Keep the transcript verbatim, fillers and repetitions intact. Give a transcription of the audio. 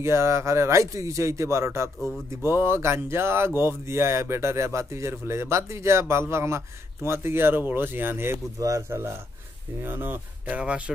গিয়া খারে রাইত হয়ে গেছে, এইতে বারোটাত ও দিব গাঞ্জা গফ দিয়া বেটারে বাতি বিচারে ফুলাই বাতি যা ভাল পাক না। তোমার থেকে আরো বড় শিয়ান হে বুধবার চালা তুমি অন টাকা পাঁচশো।